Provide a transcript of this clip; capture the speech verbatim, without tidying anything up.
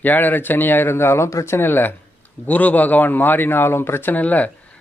ஏழரை சனியாக இருந்தாலும் பிரச்சனை இல்லை, குரு பகவான் மாறினாலும் பிரச்சனை இல்லை.